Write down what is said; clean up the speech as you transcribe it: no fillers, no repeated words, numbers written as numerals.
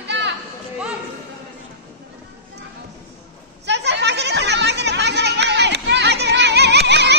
Sir, sir,